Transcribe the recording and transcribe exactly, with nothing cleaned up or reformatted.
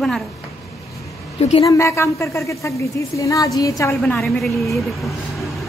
बना रहा हूँ, क्योंकि ना मैं काम कर करके थक गई थी, इसलिए ना आज ये चावल बना रहे हैं मेरे लिए। ये देखो।